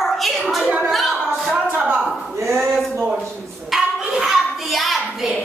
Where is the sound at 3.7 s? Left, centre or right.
Centre.